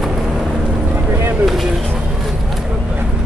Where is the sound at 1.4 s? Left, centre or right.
Centre.